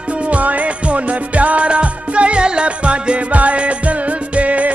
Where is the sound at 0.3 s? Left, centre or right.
Right.